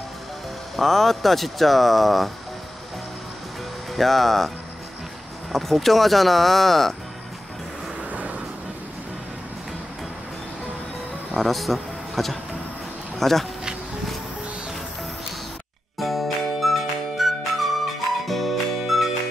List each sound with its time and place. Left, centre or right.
0.7 s speech: centre
3.9 s speech: centre
5.5 s speech: centre
8.1 s vehicle: right
11.3 s speech: centre
16.0 s music: centre